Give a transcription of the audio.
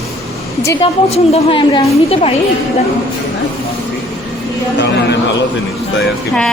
যেটা পছন্দ হয় আমরা নিতে পারি। দেখো। তার মানে ভালো জিনিস, তাই আর কি। হ্যাঁ।